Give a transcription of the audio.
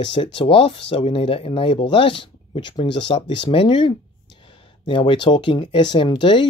Set to off, so we need to enable that, which brings us up this menu. Now we're talking SMD.